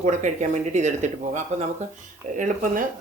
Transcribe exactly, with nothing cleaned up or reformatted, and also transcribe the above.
കൂടെ കഴിക്കാൻ വേണ്ടിയിട്ട് ഇതെടുത്തിട്ട് പോകാം. അപ്പോൾ നമുക്ക് എളുപ്പം.